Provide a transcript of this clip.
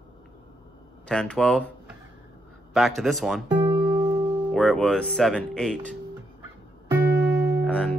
10, 12. Back to this one, where it was 7, 8, and then